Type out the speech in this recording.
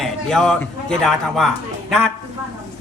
เดี๋ยวเจดาถามว่านัด